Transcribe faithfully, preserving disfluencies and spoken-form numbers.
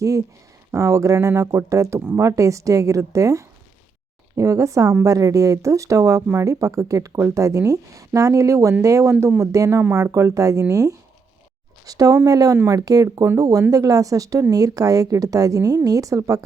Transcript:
ಒಗ್ಗರಣೆನ ಕೊಟ್ಟರೆ ತುಂಬ ಟೇಸ್ಟಿಯಾಗಿರುತ್ತೆ. ಇವಾಗ ಸಾಂಬಾರು ರೆಡಿ ಆಯಿತು. ಸ್ಟವ್ ಆಫ್ ಮಾಡಿ ಪಕ್ಕಕ್ಕೆ ಇಟ್ಕೊಳ್ತಾ ಇದ್ದೀನಿ. ನಾನಿಲ್ಲಿ ಒಂದೇ ಒಂದು ಮುದ್ದೆನ ಮಾಡ್ಕೊಳ್ತಾ ಇದ್ದೀನಿ. ಸ್ಟವ್ ಮೇಲೆ ಒಂದು ಮಡಿಕೆ ಇಟ್ಕೊಂಡು ಒಂದು ಗ್ಲಾಸಷ್ಟು ನೀರು ಕಾಯಕ್ಕೆ ಇಡ್ತಾ ಇದ್ದೀನಿ. ನೀರು ಸ್ವಲ್ಪ.